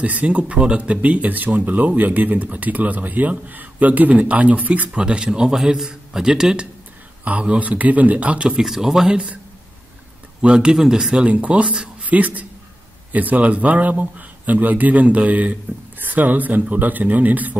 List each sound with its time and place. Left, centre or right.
0.0 s speech: right
4.9 s a man's voice: centre
7.2 s speech: right
8.6 s a man's voice: centre
10.4 s a man's voice: centre
11.2 s speech: right
12.0 s speech: right